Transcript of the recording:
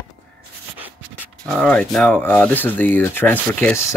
Alright, now this is the transfer case.